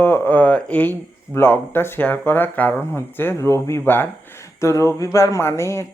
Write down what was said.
এই ব্লগটা শেয়ার করার কারণ হচ্ছে রবিবার। তো রবিবার মানেই।